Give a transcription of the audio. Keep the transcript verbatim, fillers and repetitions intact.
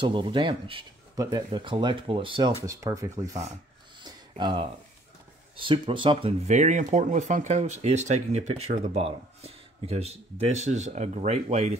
A little damaged, but that the collectible itself is perfectly fine. Uh, super, something very important with Funkos is taking a picture of the bottom, because this is a great way to